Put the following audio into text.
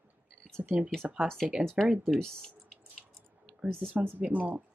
It's a thin piece of plastic and it's very loose, whereas this one's a bit more.